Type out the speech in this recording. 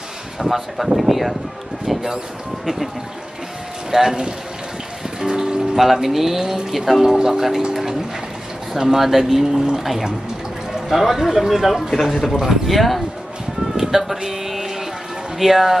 Sama seperti dia yang jauh. Dan malam ini kita mau bakar ikan sama daging ayam. Taruh aja dalamnya dalam. Kita kasih tepuk tangan. Ya, kita beri dia.